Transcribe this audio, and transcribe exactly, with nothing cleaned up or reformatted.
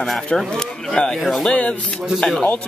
After. Uh, hero lives, and ultimate.